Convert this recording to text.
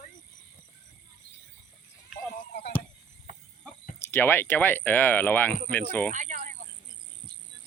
เกี่ยวไว้ เกี่ยวไว้ เออ ระวังเล่นโซ